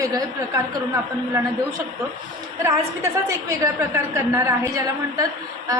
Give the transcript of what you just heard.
वेगळे प्रकार करून आपण मुलांना देऊ शकतो. तर आज मी तसाच एक वेगळा प्रकार करणार आहे, ज्याला म्हणतात.